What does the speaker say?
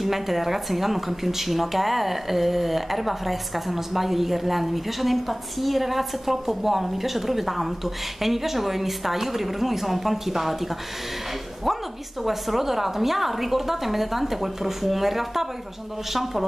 Le ragazze mi danno un campioncino che è erba fresca, se non sbaglio, di Guerlain. Mi piace da impazzire, ragazzi, è troppo buono, mi piace proprio tanto e mi piace come mi sta. Io per i profumi sono un po' antipatica. Quando ho visto questo, l'ho adorato, mi ha ricordato immediatamente quel profumo. In realtà poi facendo lo shampoo l'ho